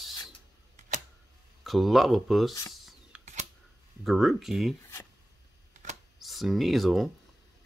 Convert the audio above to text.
Clobbopus, Grookey, Sneasel,